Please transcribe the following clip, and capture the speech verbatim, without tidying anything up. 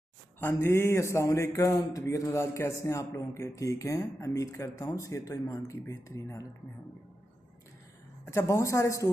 हाँ जी, अस्सलाम वालेकुम। तबीयत मज़ाज कैसे हैं आप लोगों के? ठीक हैं? उम्मीद करता हूँ सेहत ईमान की बेहतरीन हालत में होंगे। अच्छा, बहुत सारे।